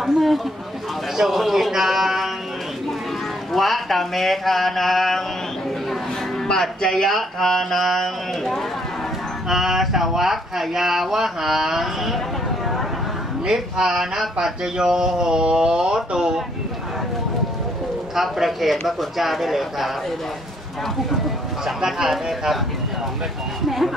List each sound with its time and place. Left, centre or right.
0.0 s speech: centre
3.5 s speech: centre
6.4 s music: centre
7.8 s speech: centre
9.5 s speech: centre
13.5 s speech: centre
13.9 s speech: centre
14.4 s speech: right
18.1 s speech: centre
21.8 s speech: centre